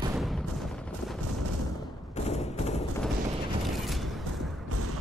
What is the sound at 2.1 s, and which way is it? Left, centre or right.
Fusillade, centre.